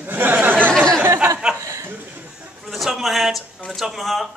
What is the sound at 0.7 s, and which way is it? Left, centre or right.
Chatter, centre.